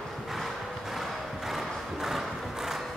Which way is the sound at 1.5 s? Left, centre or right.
Centre.